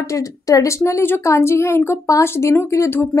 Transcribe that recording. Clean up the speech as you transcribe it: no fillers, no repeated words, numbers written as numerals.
Traditionally जो कांजी है इनको 5 दिनों के लिए धूप में।